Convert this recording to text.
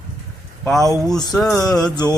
पाऊस जो.